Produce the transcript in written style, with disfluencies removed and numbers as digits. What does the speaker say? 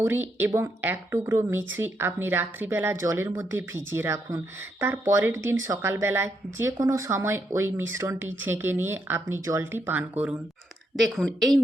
মৌরি এবং এক টুকরো মিছরি আপনি রাত্রিবেলা জলের মধ্যে ভিজিয়ে রাখুন। তার পরের দিন সকালবেলায় যে কোনো সময় ওই মিশ্রণটি ছেঁকে নিয়ে আপনি জলটি পান করুন। দেখুন, এই